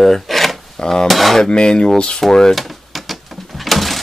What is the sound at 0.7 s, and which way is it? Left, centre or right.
Wood, centre.